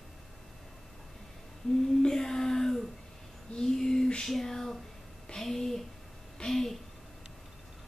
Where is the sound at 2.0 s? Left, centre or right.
Centre.